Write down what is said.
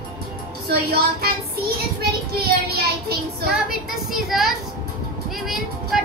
So you all can see it very clearly, I think so. Now with the scissors, we will cut.